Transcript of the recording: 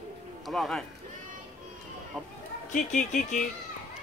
好不好看？好，Kiki Kiki。